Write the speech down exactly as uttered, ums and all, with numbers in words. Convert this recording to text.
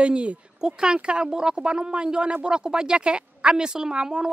Ku kankar burok ba nu manjone burok ba jake amisulma mon.